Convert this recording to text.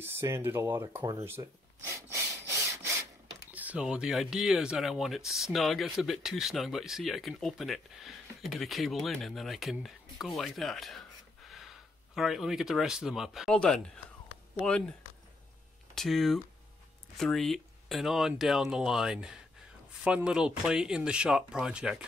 Sanded a lot of corners. So the idea is that I want it snug. It's a bit too snug, but you see I can open it and get a cable in, and then I can go like that. All right, let me get the rest of them up. All done. 1, 2, 3, and on down the line. Fun little play in the shop project.